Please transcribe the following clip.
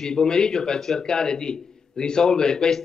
Di pomeriggio per cercare di risolvere questi.